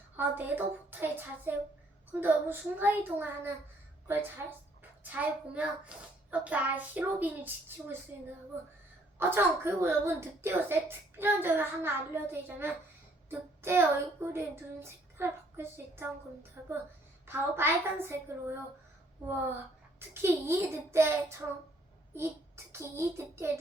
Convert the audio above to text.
아, 네더 포탈이 잘 세. 근데 여러분, 순간이동을 하는 걸 잘 보면 이렇게 히로빈이 지키고 있습니다, 여러분. 참, 그리고 여러분, 늑대 옷의 특별한 점을 하나 알려드리자면 늑대 얼굴의 눈 색깔을 바꿀 수 있다는 겁니다, 여러분. 바로 빨간색으로요. 와, 특히 이 늑대처럼 특히 이 늑대의